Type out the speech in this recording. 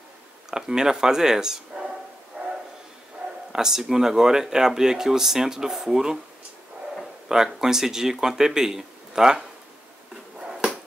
A primeira fase é essa. A segunda agora é abrir aqui o centro do furo para coincidir com a TBI, tá?